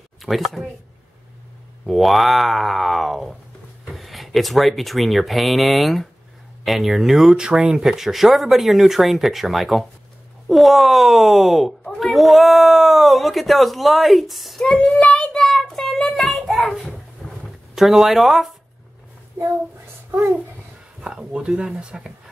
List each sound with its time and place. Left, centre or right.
0.2 s speech: centre
1.9 s speech: centre
14.6 s a child's voice: centre
15.4 s child singing: centre
20.1 s a child's voice: right
21.0 s speech: centre